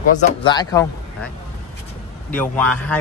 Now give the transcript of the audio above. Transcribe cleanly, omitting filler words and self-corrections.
Có rộng rãi không? Đấy. Điều hòa hai.